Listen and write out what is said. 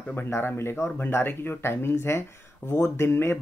पे भंडारा मिलेगा। और भंडारे की जो टाइमिंग्स हैं वो दिन में।